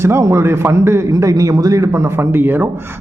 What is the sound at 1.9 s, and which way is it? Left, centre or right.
Speech, right.